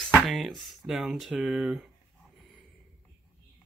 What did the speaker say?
Down to